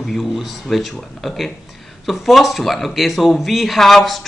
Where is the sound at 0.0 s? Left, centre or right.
Centre.